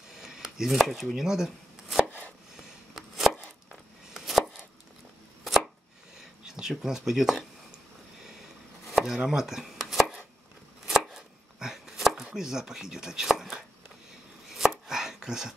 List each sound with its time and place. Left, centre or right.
0.1 s a sound: centre
1.1 s chopping: centre
2.0 s chopping: left
2.5 s chopping: centre
6.1 s a sound: centre
8.8 s chopping: centre
12.4 s speech: centre
14.5 s chopping: centre